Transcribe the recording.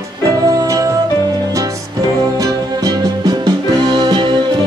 No busco.